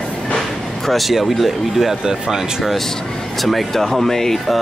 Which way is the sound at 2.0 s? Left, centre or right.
Centre.